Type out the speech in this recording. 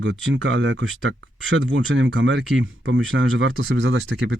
Odcinka, ale jakoś tak przed włączeniem kamerki pomyślałem, że warto sobie zadać takie pytanie.